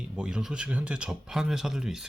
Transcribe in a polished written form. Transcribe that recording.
뭐 이런 소식을 현재 접한 회사들도 있을.